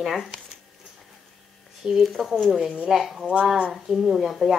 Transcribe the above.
นะ ชีวิตก็คงอยู่อย่างนี้แหละ เพราะว่ากินอยู่อย่างประหยัด